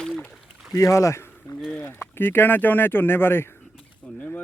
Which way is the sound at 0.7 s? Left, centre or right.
Left.